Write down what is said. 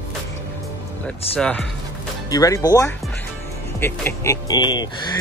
Let's, you ready, boy?